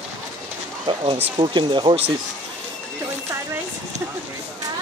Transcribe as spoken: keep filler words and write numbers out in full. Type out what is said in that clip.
Uh-oh, spooking the horses. Going sideways.